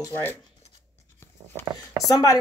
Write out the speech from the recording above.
Right? Somebody